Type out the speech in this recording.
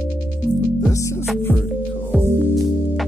But this is pretty cool.